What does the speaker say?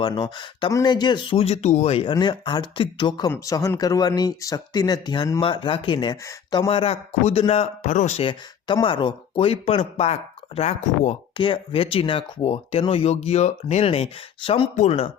તમને જે સૂઝતું હોય અને આર્થિક જોખમ સહન કરવાની શક્તિને ધ્યાનમાં રાખીને તમારા ખુદના ભરોસે તમારો કોઈ પણ પાક રાખવો કે વેચી નાખવો તેનો યોગ્ય નિર્ણય સંપૂર્ણ.